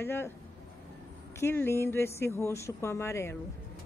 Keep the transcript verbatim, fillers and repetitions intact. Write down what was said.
Olha que lindo esse roxo com amarelo.